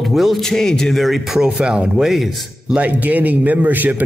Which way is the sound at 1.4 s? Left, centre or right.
Centre.